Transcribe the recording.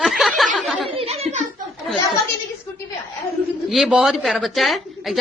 Lamborghini की scooty पे आया। ये बहुत ही प्यारा बच्चा है।